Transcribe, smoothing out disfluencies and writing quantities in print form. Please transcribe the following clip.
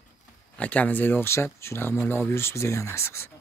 Akamizga o'xshab shunaqa mollar olib yurish bizga ham nasib qilsin.